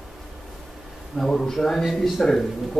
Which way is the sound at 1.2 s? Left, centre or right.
Centre.